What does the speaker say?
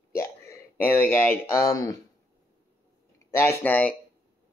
Yeah. Anyway, guys, last night,